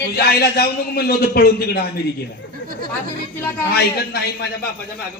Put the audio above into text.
तुझ्या आईला जाऊ नको म्हणलं होतं पळून तिकडं अमेरिकेला. अमेरिकेला काय? ऐकत नाही माझ्या बापाच्या माग.